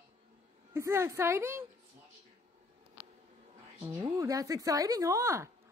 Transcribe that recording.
Isn't that exciting? Oh, that's exciting, huh?